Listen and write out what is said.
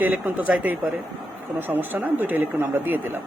Electron তো যাইতেই পারে, কোনো সমস্যা না, দুইটা ইলেকট্রন আমরা দিয়ে দিলাম।